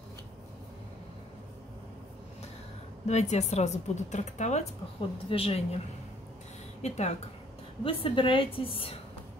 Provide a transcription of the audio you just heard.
Давайте я сразу буду трактовать по ходу движения. Итак, вы собираетесь.